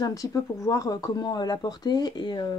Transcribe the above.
Un petit peu pour voir comment la porter et